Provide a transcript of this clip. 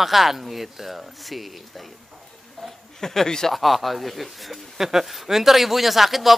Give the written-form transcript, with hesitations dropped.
Makan gitu. Si Tayyib. Bisa aja. Ntar ibunya sakit.